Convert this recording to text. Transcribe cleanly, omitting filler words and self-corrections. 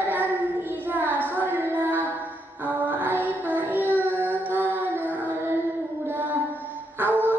إذا صلى. أرأيت إن كان على الهدى أو.